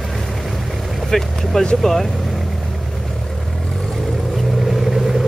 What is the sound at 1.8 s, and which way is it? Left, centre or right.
Speech, centre.